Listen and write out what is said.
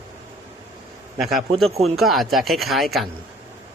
นะครับพุทธคุณก็อาจจะคล้ายๆกัน